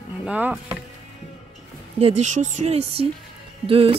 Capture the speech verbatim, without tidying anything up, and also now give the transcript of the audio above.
Voilà. Il y a des chaussures ici de